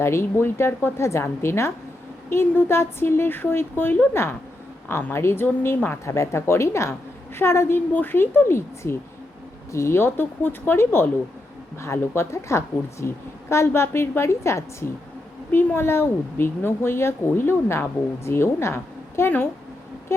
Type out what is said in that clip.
এই বইটার কথা জানতে না? ইন্দু তাচ্ছিল্যের সহিত কহিল, না, আমার এজন্যে মাথা ব্যথা করে না, সারাদিন বসেই তো লিখছে, কে অত খোঁজ করে বলো? ভালো কথা ঠাকুরজি, কাল বাপের বাড়ি যাচ্ছি। বিমলা উদ্বিগ্ন হইয়া কহিল, না বউ, যেও না। কেন?